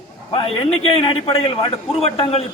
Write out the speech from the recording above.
எண்ணிக்கையின் அடிப்படையில் குறுவட்டங்கள்.